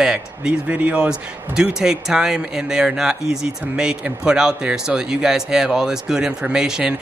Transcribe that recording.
Fact. These videos do take time and they are not easy to make and put out there so that you guys have all this good information.